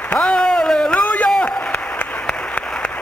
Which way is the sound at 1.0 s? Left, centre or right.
Left.